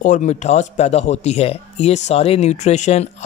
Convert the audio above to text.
और मिठास पैदा होती है। ये सारे न्यूट्रिशन।